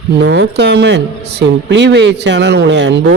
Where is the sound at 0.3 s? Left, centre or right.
Right.